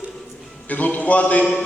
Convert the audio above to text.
Підготувати.